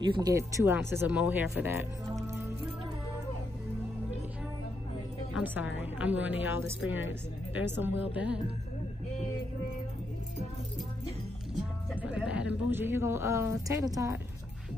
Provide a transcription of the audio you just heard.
You can get 2 ounces of mohair for that. I'm sorry, I'm ruining y'all experience. There's some Will Bad. For the bad and bougie, here go tater tot.